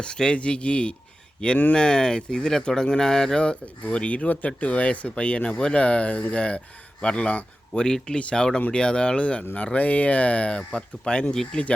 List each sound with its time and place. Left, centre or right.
0.0 s speech: centre